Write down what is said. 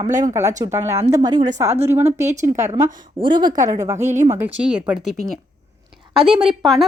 நம்மளே இவங்க கலாய்ச்சி விட்டாங்களே அந்த மாதிரி உங்களோட சாதுரியமான பேச்சின் காரணமாக உறவுக்காரருடைய வகையிலையும் மகிழ்ச்சியை ஏற்படுத்திப்பீங்க. அதே மாதிரி பண